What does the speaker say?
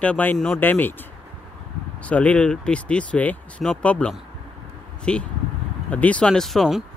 Turbine no damage. So a little twist this way, it's no problem. See, this one is strong.